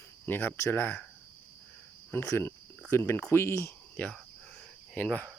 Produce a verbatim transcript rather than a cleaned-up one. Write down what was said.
นี่ครับเชื้อรา มันขึ้นขึ้นเป็นคุยเดี๋ยว เห็นปะ